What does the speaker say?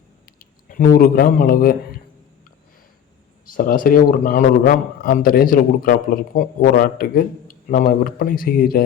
100 gram அளவு, சராசரியாக ஒரு 400 கிராம் அந்த ரேஞ்சில் கொடுக்குறாப்புல இருக்கும் ஒரு ஆட்டுக்கு. நம்ம விற்பனை செய்கிற.